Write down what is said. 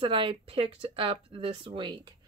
That I picked up this week.